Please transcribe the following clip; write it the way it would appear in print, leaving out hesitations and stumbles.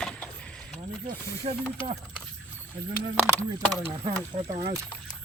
মানে তো সোশ্যাল দিকে একজনের শুয়ে পারে না কত।